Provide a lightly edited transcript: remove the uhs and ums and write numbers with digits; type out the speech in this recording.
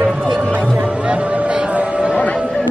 Taking my jacket out of the thing.